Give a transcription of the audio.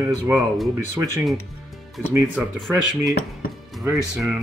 As well, we'll be switching his meats up to fresh meat very soon.